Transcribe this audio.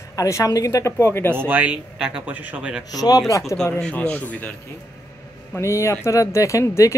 আর এর সামনে কিন্তু একটা পকেট আছে, মোবাইল, টাকা পয়সা সবাই রাখতে পারবেন, সব রাখতে পারবেন, সহজ সুবিধা আর কি। মানে আপনারা দেখেন, দেখে।